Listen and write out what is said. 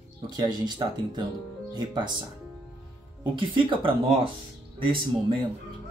O que a gente está tentando repassar. O que fica para nós nesse momento